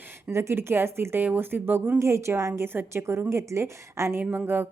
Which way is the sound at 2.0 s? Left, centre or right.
Right.